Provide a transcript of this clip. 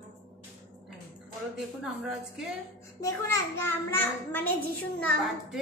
বলো, দেখুন আমরা আজকে, দেখুন আজকে আমরা মানে যিশুর নাম। বার্থডে।